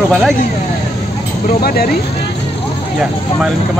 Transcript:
Berubah lagi. Berubah dari? Ya, kemarin.